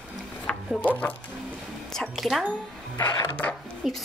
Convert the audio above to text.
그리고 자키랑 입술.